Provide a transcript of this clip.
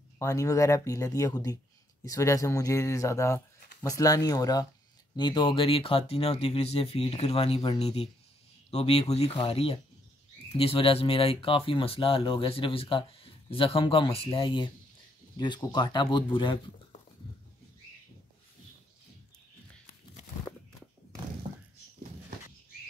पानी वगैरह पी लेती है खुद ही, इस वजह से मुझे ज़्यादा मसला नहीं हो रहा। नहीं तो अगर ये खाती ना होती फिर इसे फीड करवानी पड़नी थी, तो अभी ये खुद ही खा रही है, जिस वजह से मेरा एक काफ़ी मसला हल हो गया। सिर्फ इसका ज़ख़म का मसला है ये, जो इसको काटा बहुत बुरा है।